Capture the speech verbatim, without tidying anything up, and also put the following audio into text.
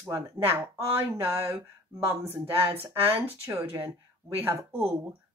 One. Now, I know mums and dads and children, we have all